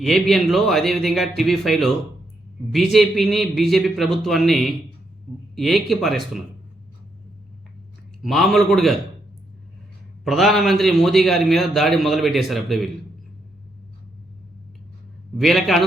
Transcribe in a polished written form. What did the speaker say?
ఏబిఎన్లో అదేవిధంగా TV5లో బీజేపీని, బీజేపీ ప్రభుత్వాన్ని ఏకి పారేస్తున్నారు. మామూలు కూడా కాదు. ప్రధానమంత్రి మోదీ గారి మీద దాడి మొదలుపెట్టేశారు అప్పుడే వీళ్ళు. వీళ్ళకి.